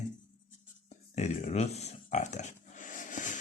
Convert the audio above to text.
Ne diyoruz? Artar.